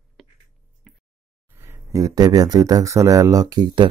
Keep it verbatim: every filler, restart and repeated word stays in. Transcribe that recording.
ယူတေပြန်စီတက်ဆလဲလော်ကီတ။